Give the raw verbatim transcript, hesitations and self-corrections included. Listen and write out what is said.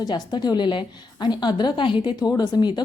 जास्त ठेवलेलं आहे आणि अद्रक आहे ते थोडंसं मी इथं.